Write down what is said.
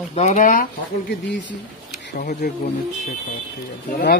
দাদা সকলকে দিয়েছি। সহজে গণিত শেখা, ঠিক আছে।